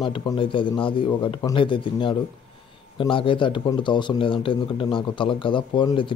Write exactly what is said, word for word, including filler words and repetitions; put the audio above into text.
అరటిపండు అయితే అది నాది, ఒక అరటిపండు అయితే తిన్నాడు. ఇంకా నాకైతే అరటిపండుతో అవసరం లేదంటే, ఎందుకంటే నాకు తలకు కదా, పోన్లే.